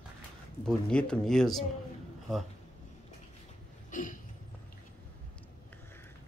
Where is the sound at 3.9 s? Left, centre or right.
Left.